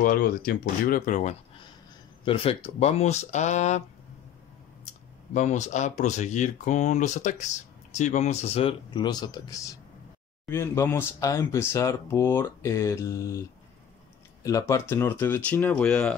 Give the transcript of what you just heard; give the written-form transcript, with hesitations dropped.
Algo de tiempo libre, pero bueno. Perfecto. Vamos a proseguir con los ataques. Sí, vamos a hacer los ataques. Bien, vamos a empezar por la parte norte de China. Voy a